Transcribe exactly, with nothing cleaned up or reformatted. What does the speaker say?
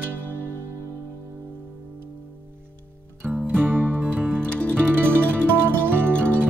(no speech)